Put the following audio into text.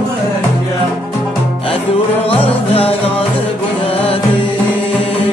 A tuɣal d aɣ deg unadi.